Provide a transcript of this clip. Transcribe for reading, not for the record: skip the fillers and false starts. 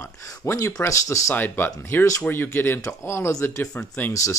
When you press the side button, here's where you get into all of the different things the